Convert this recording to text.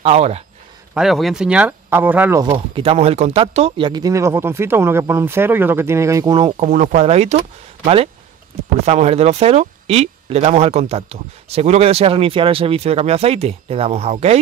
Ahora, ¿vale? Os voy a enseñar a borrar los dos. Quitamos el contacto y aquí tiene dos botoncitos, uno que pone un 0 y otro que tiene ahí como unos cuadraditos, ¿vale? Pulsamos el de los ceros y le damos al contacto. ¿Seguro que desea reiniciar el servicio de cambio de aceite? Le damos a OK.